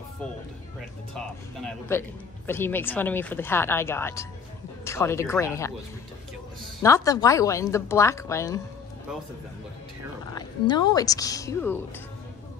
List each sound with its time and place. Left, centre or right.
1.1 s speech: centre
10.3 s speech: centre